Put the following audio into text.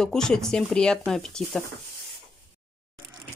Кто кушает, всем приятного аппетита.